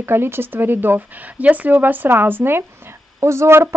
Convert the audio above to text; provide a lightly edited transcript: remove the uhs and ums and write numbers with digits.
Количество рядов. Если у вас разный узор.